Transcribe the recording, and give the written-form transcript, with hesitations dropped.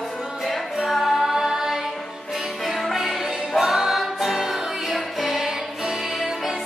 You can fly. If you really want to, you can hear me.